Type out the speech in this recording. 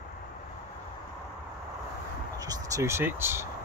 Just the two seats.